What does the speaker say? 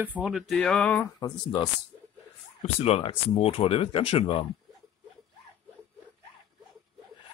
Vorne der, was ist denn das? Y-Achsenmotor, der wird ganz schön warm.